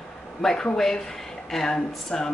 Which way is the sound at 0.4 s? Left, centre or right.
Centre.